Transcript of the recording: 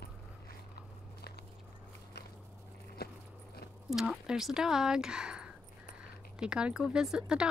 Well, there's a dog. They gotta go visit the dog.